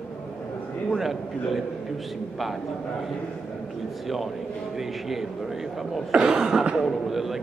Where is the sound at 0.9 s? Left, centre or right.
Centre.